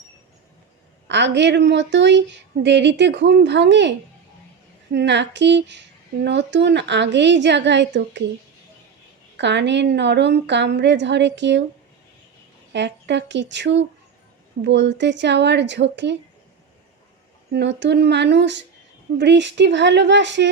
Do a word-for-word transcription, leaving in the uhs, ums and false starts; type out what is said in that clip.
আগের মতোই দেরিতে ঘুম ভাঙে, নাকি নতুন আগেই জাগায় তোকে? কানের নরম কামড়ে ধরে কেউ একটা কিছু বলতে চাওয়ার ঝোঁকে। নতুন মানুষ বৃষ্টি ভালোবাসে।